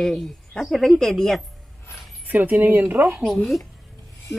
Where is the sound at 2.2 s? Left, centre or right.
Right.